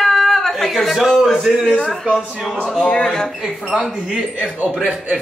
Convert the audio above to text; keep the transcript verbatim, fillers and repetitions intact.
Ik heb zo zin in deze vakantie, jongens. Oh, ik, ik verlangde hier echt oprecht echt.